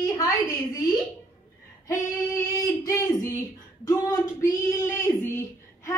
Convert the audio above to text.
Hi Daisy. Hey Daisy, don't be lazy.